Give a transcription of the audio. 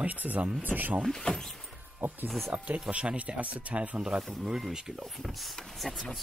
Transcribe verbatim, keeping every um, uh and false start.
Euch zusammen zu schauen, ob dieses Update, wahrscheinlich der erste Teil von drei Punkt null, durchgelaufen ist. Setzen wir uns.